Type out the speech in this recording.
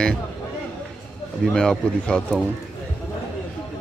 अभी मैं आपको दिखाता हूँ।